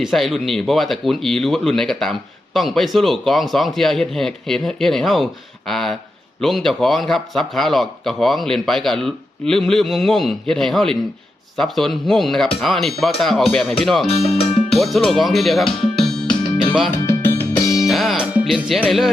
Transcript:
ที่ใส่รุ่นนี้บ่ว่าตระกูล E หรือว่ารุ่นไหนก็ตาม ต้องไปโซโล่กลองสองเทื่อเฮ็ดให้เฮา หลงเจ้าของครับสับขาหลอกเจ้าของเล่นไปก็ลืมลืมงงๆเฮ็ดให้เฮาเล่นสับสนงงนะครับเอาอันนี้บอตาออกแบบให้พี่น้อง กดโซโล่กลองทีเดียวครับ เห็นบ่ เปลี่ยนเสียงได้เลย